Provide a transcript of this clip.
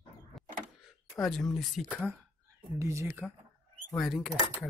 आज हमने सीखा डीजे का वायरिंग कैसे करते।